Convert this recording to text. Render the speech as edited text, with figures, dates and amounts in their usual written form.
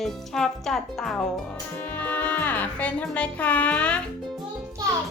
ชอบจัดเต่า เฟนทำอะไรคะ แกะ